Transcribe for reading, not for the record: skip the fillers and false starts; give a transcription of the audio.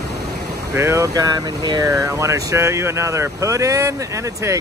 Bill Guyman here. I want to show you another put in and a take.